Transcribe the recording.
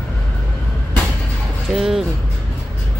จึง